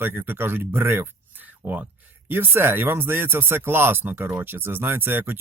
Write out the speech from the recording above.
так як то кажуть, брив. От. І все. І вам здається, все класно, коротше. Це, знаєте, як.